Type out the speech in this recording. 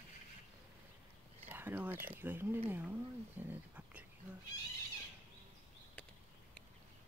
사료가 주기가 힘드네요. 얘네들 밥 주기가.